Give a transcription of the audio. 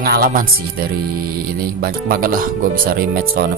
Pengalaman sih dari ini banyak banget lah gue bisa rematch lawan.